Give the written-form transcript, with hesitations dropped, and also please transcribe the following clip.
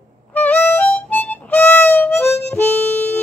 (no speech)